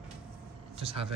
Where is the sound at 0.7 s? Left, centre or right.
Centre.